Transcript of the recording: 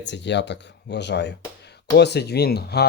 Я так вважаю. Косить він гарно.